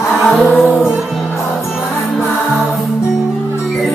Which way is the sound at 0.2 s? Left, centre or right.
Centre.